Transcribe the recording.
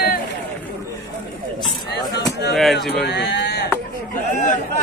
ما عندي ما نقول.